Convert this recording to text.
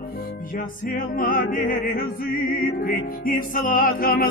Я сел на берег зыбкий и в сладком.